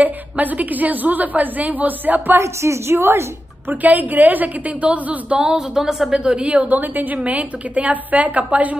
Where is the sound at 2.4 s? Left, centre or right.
Right.